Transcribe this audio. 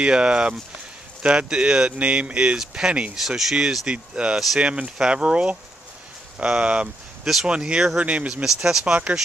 That name is Penny, so she is the salmon Faverolle. This one here, her name is Miss Tessmacher.